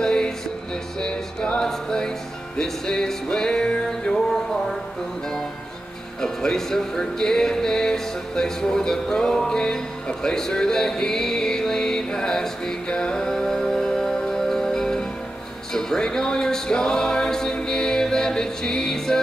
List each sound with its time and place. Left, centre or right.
0.0 s music: centre
6.2 s music: centre